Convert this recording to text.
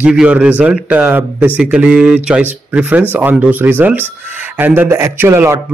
Give your result, basically choice preference on those results, and then the actual allotment.